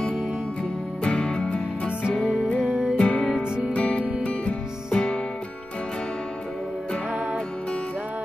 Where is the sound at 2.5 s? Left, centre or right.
Centre.